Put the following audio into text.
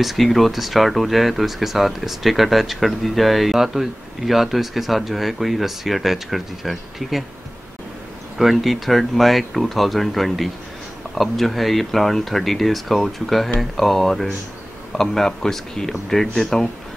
इसकी growth start हो जाए तो इसके साथ स्टिक अटैच कर दी जाए, या तो इसके साथ जो है कोई रस्सी अटैच कर दी जाए, ठीक है। 23 मई 2020। अब जो है ये प्लांट 30 डेज़ का हो चुका है और अब मैं आपको इसकी अपडेट देता हूँ।